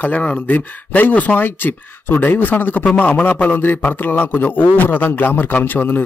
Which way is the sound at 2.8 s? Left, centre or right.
Left.